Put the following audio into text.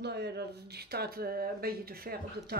Nou ja, die staat een beetje te ver op de tafel.